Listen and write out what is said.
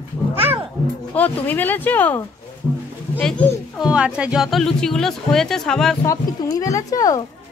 ও তুমি বেলেছো? ও আচ্ছা, যত লুচিগুলো হয়েছে সব কি তুমি বেলেছো?